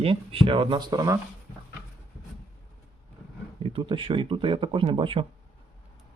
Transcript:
І ще одна сторона. І тут що? І тут я також не бачу.